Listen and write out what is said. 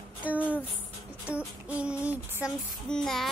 To eat some snacks.